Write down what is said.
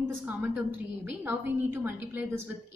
This common term 3ab. Now we need to multiply this with